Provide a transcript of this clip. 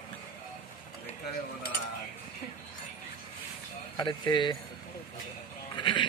அடுத்து.